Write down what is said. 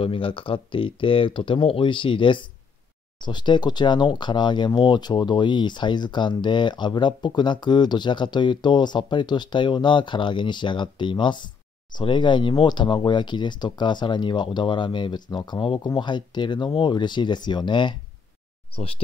味がかかっていて、とても美味しいです。そしてこちらの唐揚げもちょうどいいサイズ感で油っぽくなく、どちらかというとさっぱりとしたような唐揚げに仕上がっています。それ以外にも卵焼きですとか、さらには小田原名物のかまぼこも入っているのも嬉しいですよね。そして。